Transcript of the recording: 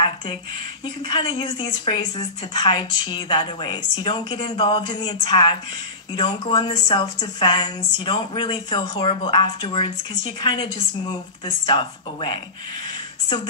Tactic, you can kind of use these phrases to Tai Chi that away. So you don't get involved in the attack, you don't go on the self-defense, you don't really feel horrible afterwards because you kind of just moved the stuff away. So.